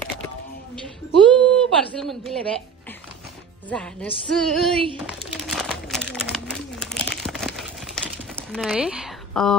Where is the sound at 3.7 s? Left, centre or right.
Centre.